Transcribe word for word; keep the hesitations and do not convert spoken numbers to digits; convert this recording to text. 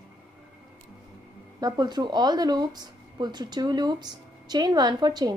Now pull through all the loops, pull through two loops, chain one for chain.